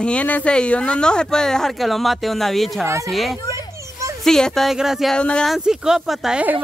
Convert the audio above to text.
Imagínense, y uno no se puede dejar que lo mate una bicha así, ¿eh? Sí, esta desgracia es una gran psicópata, ¿eh?